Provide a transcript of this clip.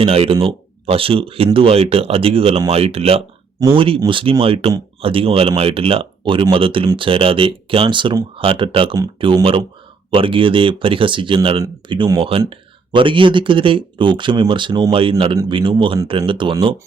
ആയിരുന്നു. പശു ഹിന്ദുവായിട്ട് അധികകാലമായിട്ടില്ല. മൂരി മുസ്ലിമായിട്ടും അധികകാലമായിട്ടില്ല. ഒരു മതത്തിലും ചേരാതെ ക്യാൻസറും ഹാർട്ട് അറ്റാക്കും ട്യൂമറും. വർഗീയതയെ പരിഹസിച്ച് നടൻ വിനു മോഹൻ. വർഗീയതയ്ക്കെതിരെ രൂക്ഷ വിമർശനവുമായി നടൻ വിനു മോഹൻ രംഗത്ത് വന്നു.